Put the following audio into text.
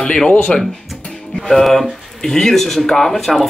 Lynn Olsen. Hier is dus een kamer. Het zijn allemaal